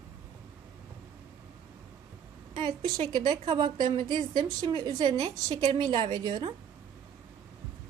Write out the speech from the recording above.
Evet, bu şekilde kabaklarımı dizdim. Şimdi üzerine şekerimi ilave ediyorum.